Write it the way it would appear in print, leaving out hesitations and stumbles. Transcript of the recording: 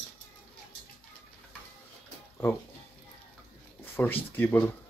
Oh, first kibble.